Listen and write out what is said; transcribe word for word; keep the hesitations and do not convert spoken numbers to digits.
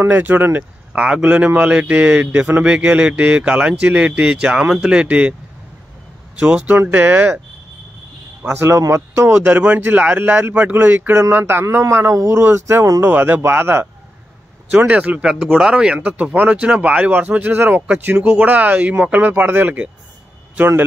ఉన్నాయి చూడండి. ఆకుల నిమ్మలేటి, డిఫెన్ బేకేలేటి, కలాంచీలేటి, చామంతులేటి చూస్తుంటే అసలు మొత్తం దరిమంచి లారీ లారీలు పట్టుకుని ఇక్కడ ఉన్నంత అందం మన ఊరు వస్తే ఉండవు, అదే బాధ. చూడండి అసలు పెద్ద గుడారం, ఎంత తుఫాను వచ్చినా భారీ వర్షం వచ్చినా సరే ఒక్క చినుకు కూడా ఈ మొక్కల మీద పడదు వీళ్ళకి. చూడండి.